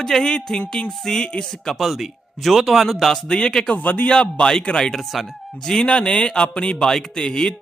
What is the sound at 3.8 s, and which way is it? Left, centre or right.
Speech, left.